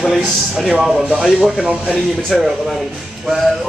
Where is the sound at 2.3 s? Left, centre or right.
Centre.